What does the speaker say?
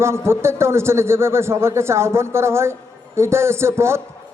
এবং প্রত্যেকটা অনুষ্ঠানে যেভাবে সবার কাছে আহ্বান করা হয়, এটাই হচ্ছে পথ।